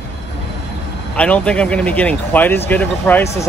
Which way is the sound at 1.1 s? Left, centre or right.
Centre.